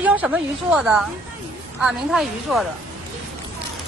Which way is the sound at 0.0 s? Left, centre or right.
Centre.